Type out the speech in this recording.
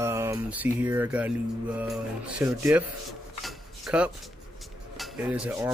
See here, I got a new center diff cup. It is an